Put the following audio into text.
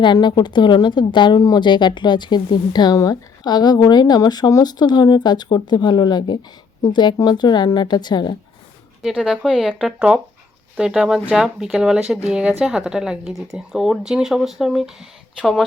রান্না করতে হলো না, তো দারুণ মজায় কাটলো আজকের দিনটা আমার। আগা গোড়াই না আমার সমস্ত ধরনের কাজ করতে ভালো লাগে, কিন্তু একমাত্র রান্নাটা ছাড়া। যেটা দেখো এই একটা টপ, তো এটা আমার যা বিকেলবেলা এসে দিয়ে গেছে হাতাটা লাগিয়ে দিতে। তো ওর জিনিস অবশ্য আমি 6 মাস।